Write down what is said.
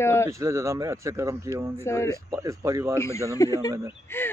पिछले जन्म में अच्छे कर्म किए होंगे तो इस परिवार में जन्म लिया मैंने।